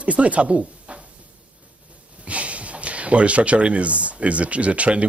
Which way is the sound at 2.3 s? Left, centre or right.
Right.